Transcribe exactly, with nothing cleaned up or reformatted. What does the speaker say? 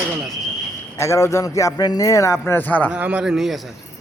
জন আছে স্যার। এগারো জন কি আপনি নিয়ে না আপনার ছাড়া? না, আমারে নিয়ে স্যার।